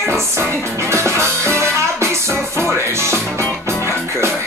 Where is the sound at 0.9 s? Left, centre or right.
Right.